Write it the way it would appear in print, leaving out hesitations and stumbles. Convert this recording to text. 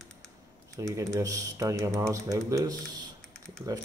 So you can just turn your mouse like this, left.